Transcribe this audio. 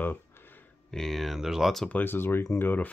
And there's lots of places where you can go to